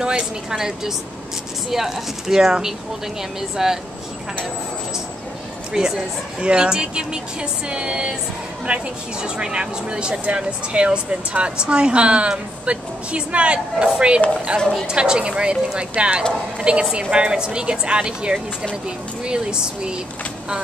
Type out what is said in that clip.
Noise, and he kind of just see me holding him is he kind of just freezes. Yeah. But he did give me kisses, but I think he's just right now he's really shut down. His tail's been tucked. Hi, honey. But he's not afraid of me touching him or anything like that. I think it's the environment. So when he gets out of here, he's going to be really sweet.